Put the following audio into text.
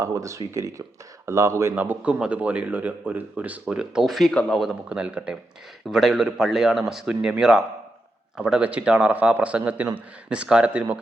അത് സ്വീകരിക്കും. അള്ളാഹുവെ, നമുക്കും അതുപോലെയുള്ള ഒരു ഒരു ഒരു ഒരു തൗഫീഖ് അള്ളാഹു നമുക്ക് നൽകട്ടെ. ഇവിടെയുള്ളൊരു പള്ളിയാണ് മസ്ജിദുൻ നമീറ. അവിടെ വെച്ചിട്ടാണ് അറഫ പ്രസംഗത്തിനും നിസ്കാരത്തിനുമൊക്കെ.